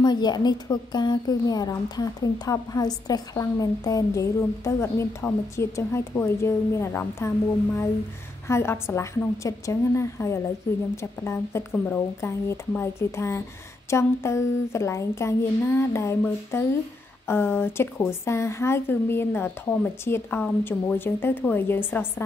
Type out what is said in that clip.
មួយរយៈនេះធ្វើការគឺមានអារម្មណ៍ថាធុញថប់ហើយ stress ខ្លាំងមែនតើនិយាយរួមទៅអត់មានធម្មជាតិចឹងហើយធ្វើឲ្យយើងមានអារម្មណ៍ថាមួម៉ៅហើយអត់ស្រឡះក្នុងចិត្តចឹងណា។ហើយឥឡូវគឺខ្ញុំចាប់ផ្ដើមគិតគម្រោងការងារថ្មីគឺថាចង់ទៅកន្លែងការងារណាដែលមើលទៅជិតគ្រួសារហើយគឺមានធម្មជាតិអមជាមួយចឹងទៅធ្វើឲ្យយើងស្រស់ស្រាយ។